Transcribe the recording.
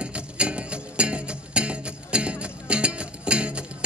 (no speech)